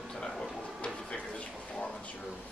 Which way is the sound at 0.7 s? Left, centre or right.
Left.